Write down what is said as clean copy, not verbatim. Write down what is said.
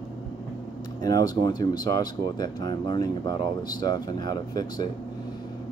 And I was going through massage school at that time, learning about all this stuff and how to fix it.